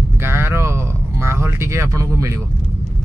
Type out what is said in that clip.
ଗାଁର ମାହୋଲ ଟିକେ ଆପଣଙ୍କୁ ମିଳିବ।